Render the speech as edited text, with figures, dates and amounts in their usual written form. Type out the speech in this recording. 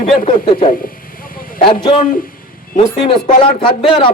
Debate করতে চাই। একজন মুসলিম স্কলার থাকবে আর।